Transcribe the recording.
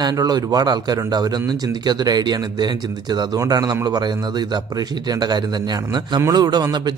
ഹാൻഡുള്ള ഒരുപാട് ആൾക്കാരുണ്ട്. അവരൊന്നും ചിന്തിക്കാത്തൊരു ഐഡിയ ആണ് ഇദ്ദേഹം ചിന്തിച്ചത്. അതുകൊണ്ടാണ് നമ്മൾ പറയുന്നത് ഇത് അപ്രീഷിയേറ്റ് ചെയ്യേണ്ട കാര്യം തന്നെയാണെന്ന്. നമ്മൾ ഇവിടെ വന്നപ്പോഴത്തേക്ക്.